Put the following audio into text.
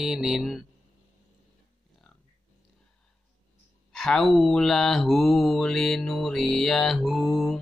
Haulahu linuriyahu.